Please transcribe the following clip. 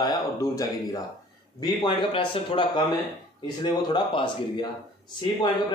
आया और दूर जाके गिरा। बी पॉइंट का प्रेशर थोड़ा कम है इसलिए वो थोड़ा पास गिर गया। सी पॉइंट का।